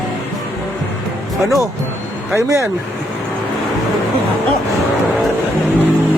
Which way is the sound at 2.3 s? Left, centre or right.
Right.